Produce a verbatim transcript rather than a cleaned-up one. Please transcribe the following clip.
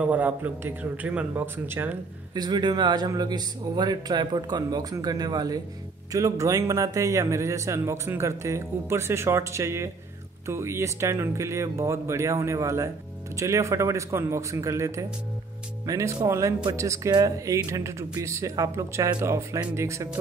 और आप लोग देख रहे हो dream unboxing channel. इस वीडियो में आज हम लोग इस ओवरहेड ट्राइपॉड को अनबॉक्सिंग करने वाले। जो लोग ड्राइंग बनाते हैं या मेरे जैसे अनबॉक्सिंग करते हैं, ऊपर से शॉर्ट चाहिए तो ये स्टैंड उनके लिए बहुत बढ़िया होने वाला है। तो चलिए फटाफट इसको अनबॉक्सिंग कर लेते हैं। मैंने इसको ऑनलाइन परचेस किया है eight hundred rupees से। आप लोग चाहे तो ऑफलाइन देख सकते हो।